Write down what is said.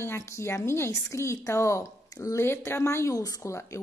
Aqui a minha escrita, ó, letra maiúscula. Eu